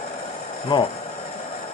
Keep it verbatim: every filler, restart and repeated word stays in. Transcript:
Но.